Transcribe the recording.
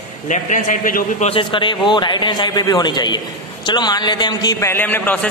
Left hand side पे जो भी प्रोसेस करे वो right hand side पे भी होनी चाहिए। चलो मान लेते हैं हम कि पहले हमने प्रोसेस।